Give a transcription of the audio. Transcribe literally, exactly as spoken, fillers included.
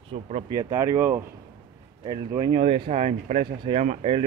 Su propietario, el dueño de esa empresa se llama Elliot.